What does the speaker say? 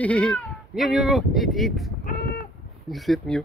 Mew, mew, mew. Eat, eat. You sit, Mew.